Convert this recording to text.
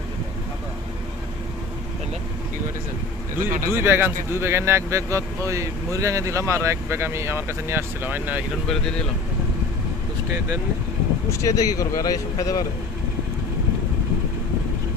তাই না? কি করেছেন? দুই ব্যাগ আনছি, দুই ব্যাগ এনে এক ব্যাগ ওই মুরগাঙে দিলাম, আর এক ব্যাগ আমি আমার কাছে নিয়ে আসছিলাম, আইনা হিরণ বেড়ে দিয়ে দিলাম। কুষ্টিয়া দেন? কুষ্টিয়া দিয়ে কি করবো, এরা এসব খেতে পারে।